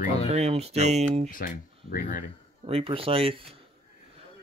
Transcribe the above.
Green. Aquarium Stage. Same. Green rating. Reaper Scythe.